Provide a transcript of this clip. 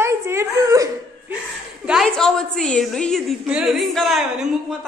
Guys हेर्नु। Guys अब चाहिँ हेर्नु है यो दिदीको। मेरो रिङ्कल आयो भने मुखमा।